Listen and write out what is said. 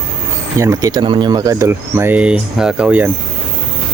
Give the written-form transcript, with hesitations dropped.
Yan, makita naman yung mga idol, may mga kahuyan.